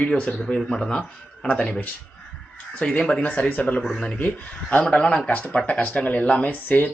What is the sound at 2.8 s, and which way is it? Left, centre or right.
Speech, centre.